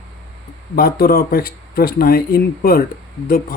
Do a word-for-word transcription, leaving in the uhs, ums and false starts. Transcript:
बहात्तरावा प्रश्न आहे, In P E R T the.